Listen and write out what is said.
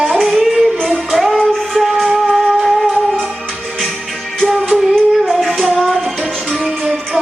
Коса, з'явилася б хоч нитка.